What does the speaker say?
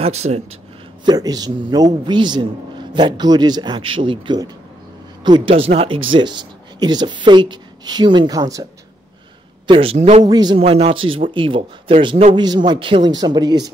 Accident. There is no reason that good is actually good. Good does not exist. It is a fake human concept. There's no reason why Nazis were evil. There's no reason why killing somebody is